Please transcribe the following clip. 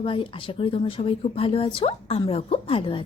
সবাই আশা করি তোমরা সবাই খুব ভালো আছো, আমরাও খুব ভালো আছি।